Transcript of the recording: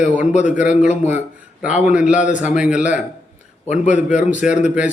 9 கிரகங்களும் ராவணன் இல்லாத சமயங்களில் 9 பேரும் சேர்ந்து பேசி.